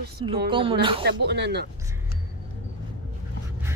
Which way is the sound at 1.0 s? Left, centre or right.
Right.